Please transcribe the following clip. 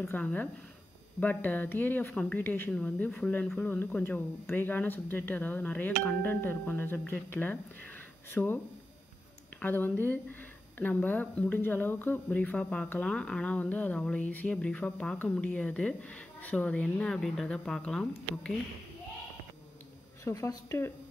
இருக்காங்க. But theory of computation வந்து full and full வந்து கொஞ்சம் வேகான சப்ஜெக்ட், அதாவது நிறைய கண்டென்ட் இருக்கும் அந்த சப்ஜெக்டில். ஸோ அதை வந்து நம்ம முடிஞ்ச அளவுக்கு ப்ரீஃபாக பார்க்கலாம். ஆனால் வந்து அது அவ்வளோ ஈஸியாக ப்ரீஃபாக பார்க்க முடியாது. ஸோ அது என்ன அப்படின்றத பார்க்கலாம். Okay, so first